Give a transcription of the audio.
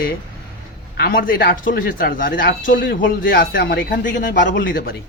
আমার যে এটা 48-এর চার্জার, এই 48 ভোল্ট যে আছে আমার, এখান থেকে আমি 12 ভোল্ট নিতে পারি।